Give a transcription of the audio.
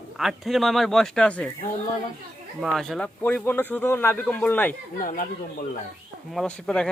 8 থেকে 9 মাস বয়সটা আছে। হ্যাঁ, 9 মাস। মাশাআল্লাহ, পরিপূর্ণ শুধু নাভি কম্বল নাই। না, নাভি কম্বল নাই। মাথা শেপটা দেখা।